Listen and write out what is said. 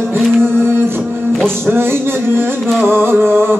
Bir Hüseyin'in.